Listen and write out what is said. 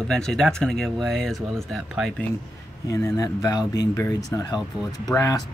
Eventually that's going to give way, as well as that piping. And then that valve being buried is not helpful. It's brass.